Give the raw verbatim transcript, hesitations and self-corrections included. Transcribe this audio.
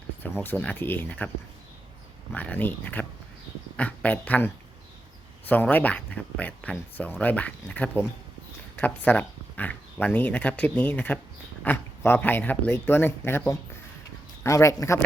สองหกศูนย์ R T A นะครับ มารานี่นะครับ อ่ะแปดพันสองร้อย บาทนะครับ แปดพันสองร้อย บาทนะครับผม ครับสำหรับอ่ะวันนี้นะครับคลิปนี้นะครับอ่ะขออภัยนะครับเหลืออีกตัวหนึ่งนะครับผม อาแรกนะครับ